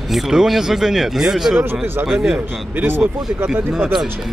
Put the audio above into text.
Никто его не загоняет. Я тебе говорю, что ты загоняешь. Бери свой фотик, отойди подальше.